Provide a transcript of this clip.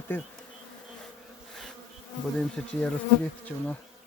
Подивимося, чи є розплід, чи воно.